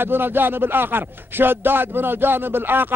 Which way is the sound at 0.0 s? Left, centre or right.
Right.